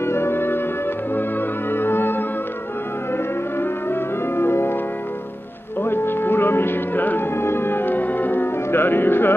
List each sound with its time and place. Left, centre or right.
0.0 s music: left
1.7 s music: left
3.5 s music: left
5.8 s music: left